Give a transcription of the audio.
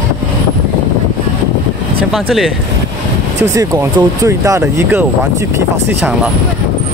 前方这里就是广州最大的一个玩具批发市场了。